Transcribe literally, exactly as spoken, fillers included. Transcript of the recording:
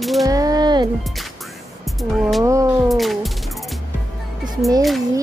One. Wow. It's amazing.